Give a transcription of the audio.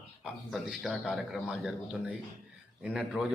ప్రతిష్టా కార్యక్రమాలు జరుగుతున్నాయి. నిన్నటి రోజు.